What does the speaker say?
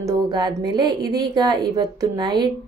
ಹೋಗಾದ್ಮೇಲೆ ಇದೀಗ ಇವತ್ತು ನೈಟ್.